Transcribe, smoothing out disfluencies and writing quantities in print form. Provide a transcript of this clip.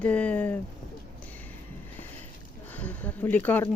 В лікарню.